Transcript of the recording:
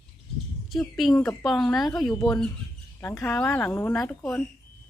ชื่อปิงกับปองนะเขาอยู่บนหลังคาว่าหลังนู้นนะทุกคน